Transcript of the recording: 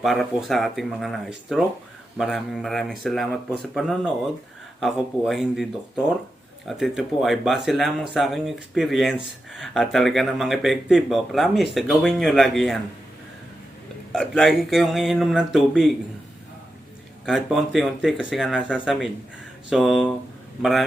Para po sa ating mga na-stroke. Maraming maraming salamat po sa panonood. Ako po ay hindi doktor. At ito po ay base lamang sa aking experience at talaga namang effective. Oh, promise, gawin nyo lagi yan. At lagi kayong iinom ng tubig. Kahit paunti-unti kasi nga nasasamid. So, maraming